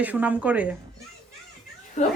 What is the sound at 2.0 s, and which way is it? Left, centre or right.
Speech, left.